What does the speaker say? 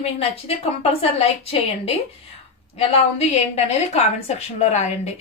మీకు నచ్చితే compulsory like చేయండి. ఎలా ఉంది ఏంటనేది కామెంట్ సెక్షన్లో రాయండి.